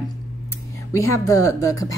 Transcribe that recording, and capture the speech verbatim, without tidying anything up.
We have the, the capacity.